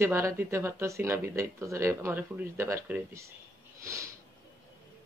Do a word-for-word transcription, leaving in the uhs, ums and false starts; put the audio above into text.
ভাড়া দিতে পারতাছি না বিদায় তো আমার পুলিশ দিয়ে বার করে দিছে।